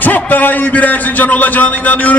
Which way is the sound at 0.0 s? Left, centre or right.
Left.